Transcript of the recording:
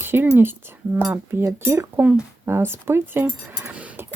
Щільність на п'ятірку спиці.